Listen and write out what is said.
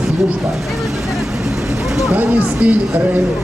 Служба. Канівський.